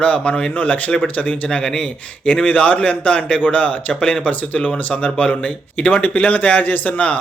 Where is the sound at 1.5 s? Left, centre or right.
Centre.